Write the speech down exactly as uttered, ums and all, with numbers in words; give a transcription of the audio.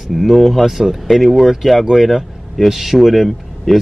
No hassle. Any work you are going on, you show them, you.